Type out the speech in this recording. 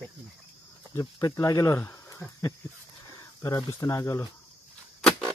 Jepit lagi lur. Biar habis tenaga lur.